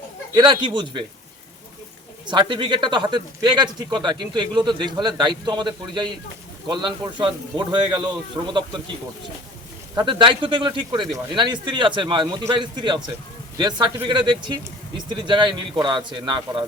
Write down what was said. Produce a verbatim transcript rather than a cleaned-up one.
এরা কি বুঝবে? সার্টিফিকেটটা তো হাতে পেয়ে গেছে ঠিক কথা, কিন্তু এগুলো তো দেখভালের দায়িত্ব আমাদের পরিযায়ী কল্যাণ পরিষদ বোর্ড হয়ে গেল, শ্রম দপ্তর কি করছে? তাদের দায়িত্ব তো এগুলো ঠিক করে দেওয়া। এনার স্ত্রী আছে, মতি ভাইয়ের স্ত্রী আছে, ডেথ সার্টিফিকেটে দেখছি স্ত্রীর জায়গায় নীল করা আছে, না করা।